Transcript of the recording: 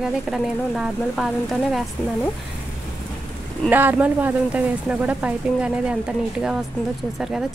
కదా, ఇక్కడ నేను నార్మల్ పాదంతోనే వేస్తున్నాను. నార్మల్ పాదంతో వేసినా కూడా పైపింగ్ అనేది ఎంత నీట్గా వస్తుందో చూసారు కదా.